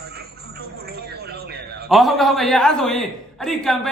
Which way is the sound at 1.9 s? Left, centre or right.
Centre.